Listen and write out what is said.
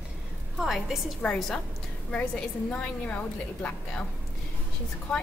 Hi, this is Rosa. Rosa is a 9-year-old little black girl. She's quite